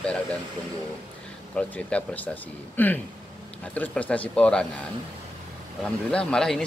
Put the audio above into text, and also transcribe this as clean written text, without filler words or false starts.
Perak dan perunggu. Kalau cerita prestasi. Nah, terus prestasi perorangan, alhamdulillah malah ini.